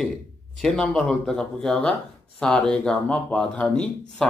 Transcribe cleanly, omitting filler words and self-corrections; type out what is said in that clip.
6 number whole तक आपको क्या होगा, सा रे गा मा पा धा नी सा।